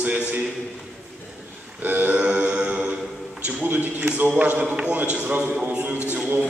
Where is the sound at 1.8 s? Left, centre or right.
Right.